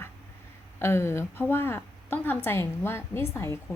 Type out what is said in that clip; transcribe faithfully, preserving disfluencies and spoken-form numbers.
เออ เพราะว่าต้องทำใจอย่างนึงว่านิสัยคน